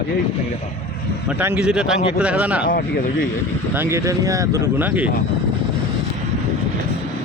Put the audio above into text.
মানে টাঙ্গি, যেটা টাঙ্গি একটা দেখা যায় না? হ্যাঁ, ঠিক আছে, টাঙ্গি এটা নিয়ে এতটুকু নাকি? হ্যাঁ।